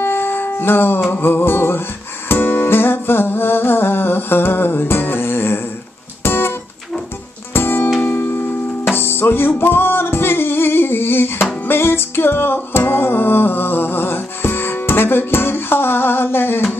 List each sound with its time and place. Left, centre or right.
0.0 s music: left
7.5 s music: left